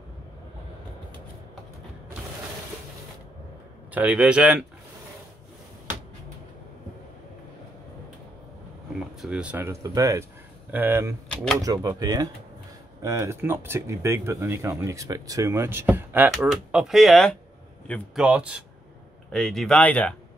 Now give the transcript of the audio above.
Television. Come back to the other side of the bed. Wardrobe up here. It's not particularly big, but then you can't really expect too much. Up here, you've got a divider.